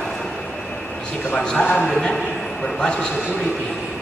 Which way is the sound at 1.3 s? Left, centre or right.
Left.